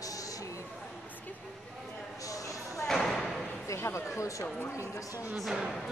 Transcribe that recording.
They have a closer working distance.